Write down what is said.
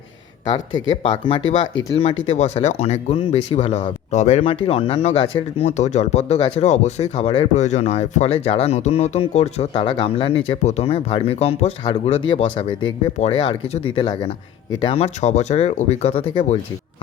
তার থেকে পাকমাটি বা এঁটেল মাটিতে বসালে অনেক গুণ বেশি ভালো হবে। টবের মাটির অন্যান্য গাছের মতো জলপদ্ম গাছেরও অবশ্যই খাবারের প্রয়োজন হয়। ফলে যারা নতুন নতুন করছো তারা গামলার নিচে প্রথমে ভার্মি কম্পোস্ট হাড়গুঁড়ো দিয়ে বসাবে, দেখবে পরে আর কিছু দিতে লাগে না। এটা আমার 6 বছরের অভিজ্ঞতা থেকে বলছি।